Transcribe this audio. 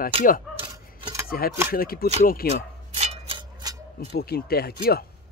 Aqui, ó. Você vai puxando aqui pro tronquinho, ó. Um pouquinho de terra aqui, ó.